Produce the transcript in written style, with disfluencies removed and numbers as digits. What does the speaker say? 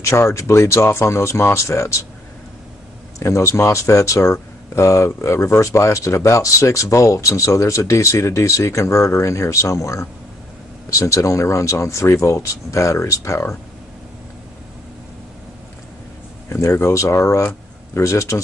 Charge bleeds off on those MOSFETs. And those MOSFETs are reverse biased at about 6 volts, and so there's a DC to DC converter in here somewhere, since it only runs on 3 volts batteries power. And there goes our resistance.